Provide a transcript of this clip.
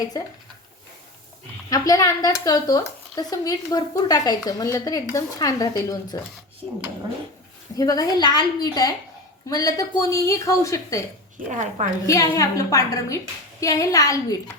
आपल्याला अंदाज कळतो तसं मीठ भरपूर टाकायचं म्हणलं तर एकदम छान राहते लोणचं. हे बघा, हे लाल मीठ आहे, म्हणलं तर कोणीही खाऊ शकतंय. हे आहे पांढरं. हे आहे आपलं पांढरं मीठ, हे आहे लाल मीठ.